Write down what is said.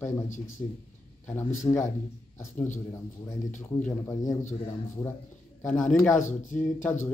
Majekiseni kana musingadi, asi tinodzorera mvura. Ende tiri kuwirirana panyaya yekudzorera mvura. Kana anenge azoti.